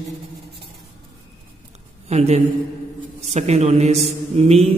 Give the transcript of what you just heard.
And then second one is mean.